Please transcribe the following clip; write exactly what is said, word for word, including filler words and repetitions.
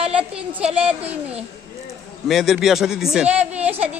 তিন ছেলে দুই মেয়ে। মেয়েদের বিয়ে শাদী দিছেন? মেয়ে বিয়ে শাদী।